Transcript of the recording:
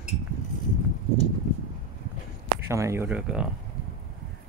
上面有这个。